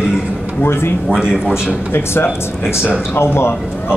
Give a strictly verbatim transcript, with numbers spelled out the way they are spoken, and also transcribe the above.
Worthy. Worthy of worship. Except. Except Allah.